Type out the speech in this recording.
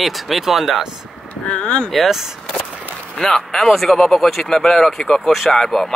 Mit? Mit mondasz? Nem. Yes? Na, nem hozzuk a babakocsit, mert belerakjuk a kosárba.